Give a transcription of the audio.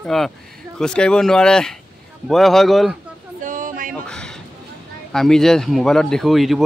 খোজকাঢ়িব নোৱাৰে, বয়স হৈ গ'ল। আমি যে মোবাইলত দেখোঁ, ইউটিউবত।